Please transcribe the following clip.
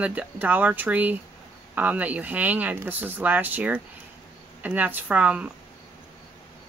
The Dollar Tree that you hang. This is last year, and that's from